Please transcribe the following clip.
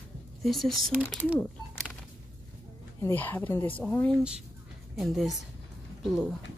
This is so cute. And they have it in this orange and this blue.